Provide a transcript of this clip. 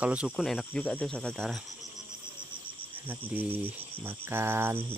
Kalau sukun enak juga tuh Kaltara. Enak dimakan,